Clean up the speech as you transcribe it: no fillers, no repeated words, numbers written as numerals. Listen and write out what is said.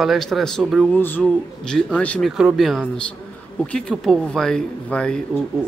Palestra é sobre o uso de antimicrobianos. O que que o povo vai,